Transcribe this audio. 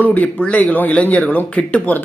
உங்களுடைய பிள்ளைகளும் இளைஞர்களும் கெட்டு போறதுக்கு.